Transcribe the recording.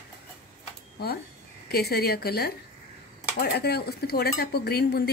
और केसरिया कलर। और अगर उसमें थोड़ा सा आपको ग्रीन बूंदी।